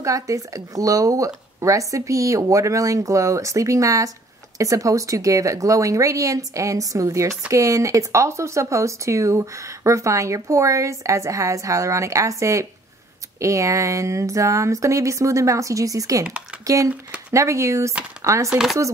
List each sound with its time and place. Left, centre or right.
0.0 s speech: right
18.5 s speech: centre